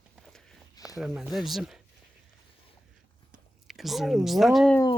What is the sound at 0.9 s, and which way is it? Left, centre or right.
Speech, centre.